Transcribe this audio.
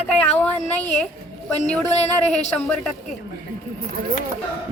काही आव्हान नाहीये, पण निवडून येणार आहे हे 100%.